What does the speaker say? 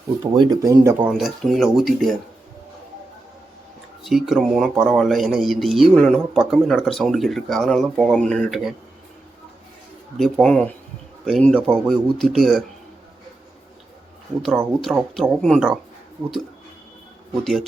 இப்போ போயிட்டு பெயிண்ட் டப்பா அந்த துணியில் ஊற்றிட்டு சீக்கிரம் போனால் பரவாயில்ல. ஏன்னா இந்த ஈவில் பக்கமே நடக்கிற சவுண்டு கேட்டுருக்கு. அதனால தான் போகாமல் நின்றுட்டுருக்கேன். அப்படியே போவோம். பெயிண்ட் டப்பாவை போய் ஊற்றிட்டு, ஊற்றுறா ஊற்றுறா ஊற்றுறா, ஓப்பன் பண்ணுறா, ஊற்றியாச்சு.